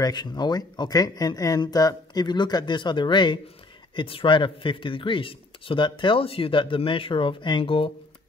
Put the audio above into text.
Direction, okay? And if you look at this other ray, it's right at 50 degrees. So that tells you that the measure of angle